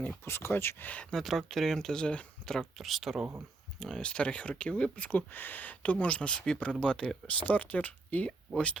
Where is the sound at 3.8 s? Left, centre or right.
Centre.